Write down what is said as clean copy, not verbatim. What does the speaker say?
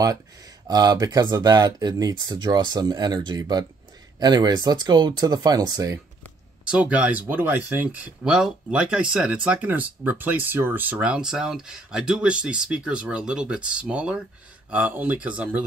Because of that, it needs to draw some energy. But anyways, let's go to the final say. So guys, what do I think? Well, like I said, it's not going to replace your surround sound. I do wish these speakers were a little bit smaller, only because I'm really